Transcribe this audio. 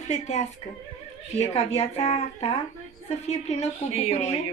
Sufletească. Fie ca viața ta să fie plină cu bucurie.